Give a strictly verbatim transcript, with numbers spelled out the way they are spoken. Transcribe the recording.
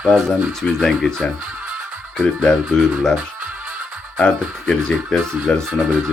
Bazen içimizden geçen klipler, duyurular artık gelecekte sizlere sunabileceğim.